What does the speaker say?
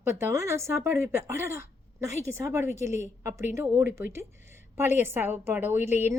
அப்போ தான் நான் சாப்பாடு வைப்பேன். அடடா நாய்க்கு சாப்பாடு வைக்கலையே அப்படின்ட்டு ஓடி போயிட்டு பழைய சாப்பாடோ இல்லை என்ன.